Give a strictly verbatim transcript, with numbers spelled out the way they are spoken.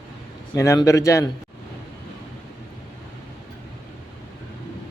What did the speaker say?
May number dyan.